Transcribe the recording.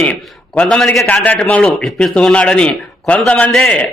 కొంతమందికి కాంట్రాక్ట్ పనులు ఇప్పిస్తూ ఉన్నాడని, కొంతమంది.